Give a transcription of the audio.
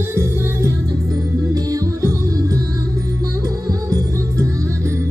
มาแล้วจังสุมแนวลมหามาห่มรักษากัน